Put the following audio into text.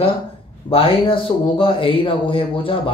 마이너스 5가 A라고 해보자.